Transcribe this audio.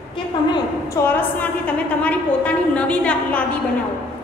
કે તમે ચોરસમાંથી તમે તમારી પોતાની નવી લાદી બનાવો.